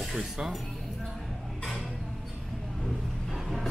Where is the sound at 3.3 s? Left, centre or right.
Centre.